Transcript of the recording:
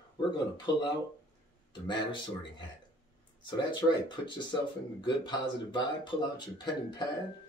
We're going to pull out the Matter Sorting Hat. So that's right, put yourself in a good positive vibe, pull out your pen and pad.